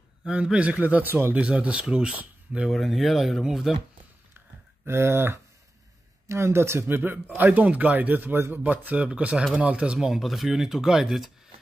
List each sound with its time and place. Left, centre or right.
0.3 s speech: right
1.0 s speech: right
1.3 s speech: right
2.7 s speech: centre
4.8 s speech: right
7.0 s a man's voice: right
8.6 s speech: right
9.9 s speech: centre